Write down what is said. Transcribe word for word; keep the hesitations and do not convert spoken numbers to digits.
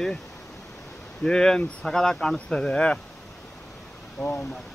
ಏನು ಸಕಲಾಗಿ ಕಾಣಿಸ್ತಾ ಇದೆ. ಓ.